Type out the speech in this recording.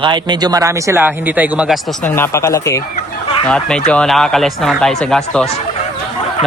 Kahit medyo marami sila, hindi tayo gumagastos ng napakalaki. No, at medyo nakakales naman tayo sa gastos.